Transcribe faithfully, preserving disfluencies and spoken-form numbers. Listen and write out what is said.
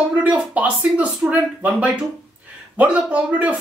Probability of passing the student? one by two. What is the probability of